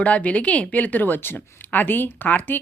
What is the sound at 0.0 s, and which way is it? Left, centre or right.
Speech, left.